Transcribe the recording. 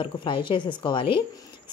వరకు ఫ్రై చేసేసుకోవాలి.